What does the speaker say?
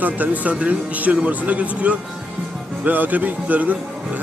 Termik santralinin iş yeri numarasında gözüküyor. Ve AKP iktidarının